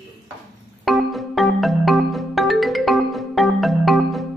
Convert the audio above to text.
(no speech)